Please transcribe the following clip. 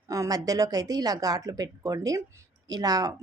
మధ్యలోకి అయితే ఇలా ఘాట్లు పెట్టుకోండి. ఇలా.